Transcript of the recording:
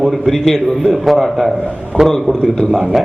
ஒரு பிரிகேடு வந்து போராட்ட குரல் கொடுத்துக்கிட்டு இருந்தாங்க.